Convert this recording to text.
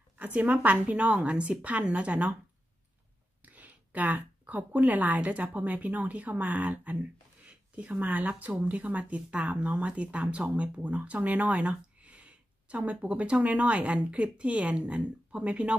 อาจสิมาปันพี่น้องอัน 10 พันเนาะจ้ะเนาะ กะขอบคุณหลายๆ เด้อจ้ะ พ่อแม่พี่น้องที่เข้ามารับชม ที่เข้ามาติดตามเนาะ มาติดตามช่องแม่ปูเนาะ ช่องน้อยๆ เนาะ ช่องแม่ปูก็เป็นช่องน้อยๆ อันคลิปที่อันพ่อแม่พี่น้อง